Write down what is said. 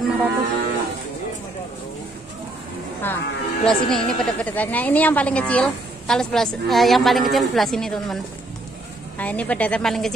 500. Nah, sebelah sini ini pedet-pedetannya. Ini yang paling kecil. Kalau sebelah yang paling kecil sebelah sini, teman-teman. Nah, ini pedetan paling kecil.